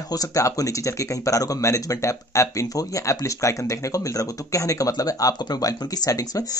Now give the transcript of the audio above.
हो सकता है आपको नीचे चल के कहीं पर आ रहा होगा management app, app info या ऐप लिस्ट का आइकन देखने को मिल रहा होगा। तो कहने का मतलब है आपको अपने मोबाइल फोन की सेटिंग्स में